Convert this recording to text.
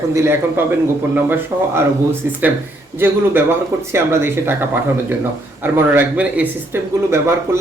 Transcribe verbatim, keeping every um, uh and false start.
এখন দিলে এখন পাবেন গোপন নাম্বার সহ আরও বহু সিস্টেম, যেগুলো ব্যবহার করছি আমরা দেশে টাকা পাঠানোর জন্য। আর মনে রাখবেন, এই সিস্টেমগুলো ব্যবহার করলে।